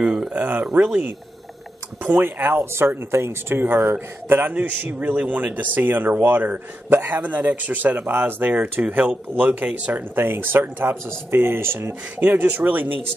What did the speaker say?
Really point out certain things to her that I knew she really wanted to see underwater, but having that extra set of eyes there to help locate certain things, certain types of fish, and, you know, just really neat.